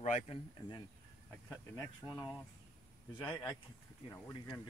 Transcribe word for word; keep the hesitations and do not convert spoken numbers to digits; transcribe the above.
Ripen, and then I cut the next one off. Because I, I, you know, what are you gonna do?